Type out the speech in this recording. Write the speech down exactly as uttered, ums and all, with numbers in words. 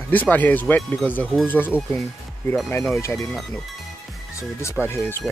This part here is wet because the hose was open without my knowledge. I did not know. So this part here is wet.